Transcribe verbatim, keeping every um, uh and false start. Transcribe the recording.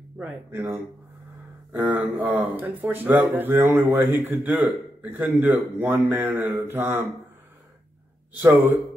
Right. You know, and uh, that was Unfortunately, that the only way he could do it. They couldn't do it one man at a time. So.